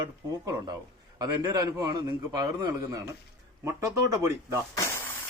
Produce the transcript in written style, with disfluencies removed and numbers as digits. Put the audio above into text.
പൂക്കളുണ്ടാവും. അതെന്റെ ഒരു അനുഭവമാണ്, നിങ്ങൾക്ക് പകർന്നു നൽകുന്നതാണ്. മുട്ടത്തോട്ട പൊടി ദാ.